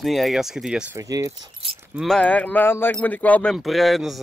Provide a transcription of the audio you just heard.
Niet erg als je die eens vergeet. Maar maandag moet ik wel mijn bruine.